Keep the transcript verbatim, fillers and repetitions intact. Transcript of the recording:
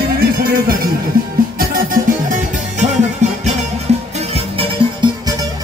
Ništa ne znači.